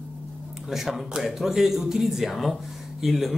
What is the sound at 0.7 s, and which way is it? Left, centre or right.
Speech, centre.